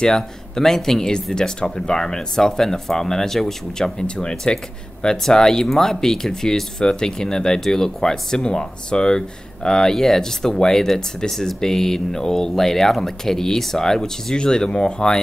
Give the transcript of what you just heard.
The main thing is the desktop environment itself and the file manager, which we'll jump into in a tick. But you might be confused for thinking that they do look quite similar. So yeah, just the way that this has been all laid out on the KDE side, which is usually the more high